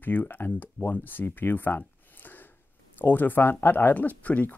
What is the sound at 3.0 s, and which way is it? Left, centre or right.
Speech, left.